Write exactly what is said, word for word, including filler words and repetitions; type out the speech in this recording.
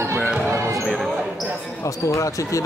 Úplně rozměry. A spoluhráči ti.